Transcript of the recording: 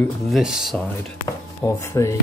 This side of the